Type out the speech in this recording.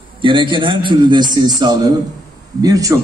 Gereken her türlü desteği sağlıyor. Birçok